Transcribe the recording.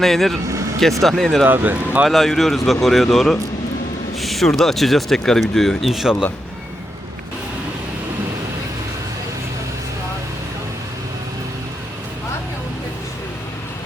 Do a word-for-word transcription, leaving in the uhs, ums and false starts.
Ne yenir? Kestane yenir abi. Hala yürüyoruz bak oraya doğru. Şurada açacağız tekrar videoyu inşallah.